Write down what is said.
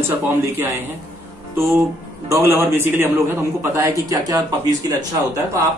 सा फॉर्म लेके आए हैं। तो dog lover basically हम लोग हैं, तो हमको पता है कि क्या क्या पपीज के लिए अच्छा होता है। तो आप।